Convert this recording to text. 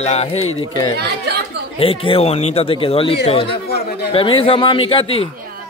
La Heidi que... ¡Ey, qué bonita te quedó, Lipe! Permiso, mami, Katy.